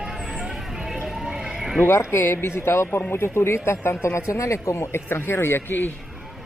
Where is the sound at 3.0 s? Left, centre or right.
Left.